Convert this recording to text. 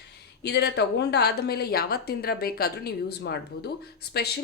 ಇದನ್ನು ತಗೊಂಡಾದ ಮೇಲೆ ಯಾವತ್ತಿಂದ ಬೇಕಾದರೂ ನೀವು ಯೂಸ್ ಮಾಡ್ಬೋದು. ಸ್ಪೆಷಲಿ.